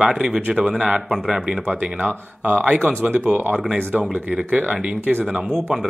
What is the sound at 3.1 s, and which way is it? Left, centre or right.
Speech, right.